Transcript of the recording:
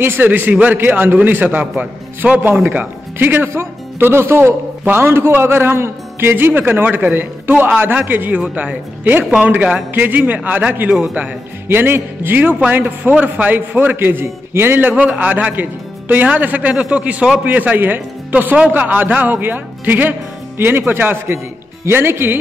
इस रिसीवर के अंदरूनी सतह पर 100 पाउंड का। ठीक है दोस्तों, तो दोस्तों पाउंड को अगर हम केजी में कन्वर्ट करें तो आधा केजी होता है। 1 पाउंड का केजी में आधा किलो होता है, यानी 0.454 केजी, यानी लगभग आधा केजी। तो यहाँ देख सकते हैं दोस्तों कि 100 PSI है तो 100 का आधा हो गया, ठीक है, यानी 50 केजी। यानी कि